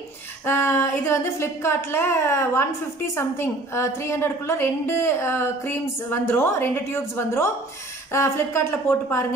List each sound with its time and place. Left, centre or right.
0.5 s a woman's voice: left